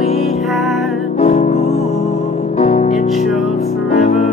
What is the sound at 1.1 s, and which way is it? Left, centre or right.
Music, left.